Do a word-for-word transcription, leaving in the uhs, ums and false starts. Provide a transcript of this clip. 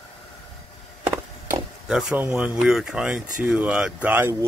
That's from when we were trying to uh, dye wood.